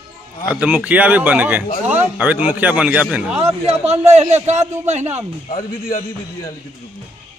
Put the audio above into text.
अब तो मुखिया भी बन गए, अभी तो मुखिया बन गया फिर। आप क्या बन रहे हैं का 2 महीना में? आज भी दिया, अभी भी दिया लिखित रूप में।